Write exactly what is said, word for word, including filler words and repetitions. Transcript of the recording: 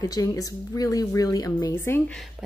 Packaging is really, really amazing.